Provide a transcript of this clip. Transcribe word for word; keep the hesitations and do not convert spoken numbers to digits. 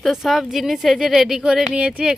তো সব জিনিস এই যে রেডি করে নিয়েছি।